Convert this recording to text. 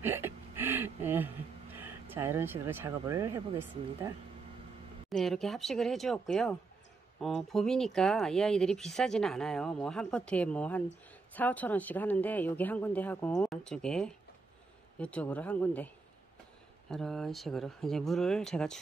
자, 이런 식으로 작업을 해보겠습니다. 네, 이렇게 합식을 해주었고요. 봄이니까 이 아이들이 비싸지는 않아요. 뭐 한 포트에 뭐 한 4, 5천원씩 하는데 여기 한 군데 하고 양쪽에 이쪽으로 한 군데 이런 식으로 이제 물을 제가.